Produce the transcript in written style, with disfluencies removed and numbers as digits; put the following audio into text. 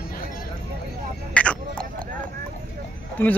तुम्ही.